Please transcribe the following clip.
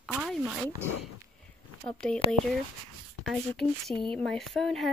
I might update later. As you can see, my phone has